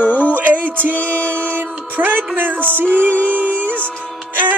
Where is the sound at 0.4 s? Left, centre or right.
Right.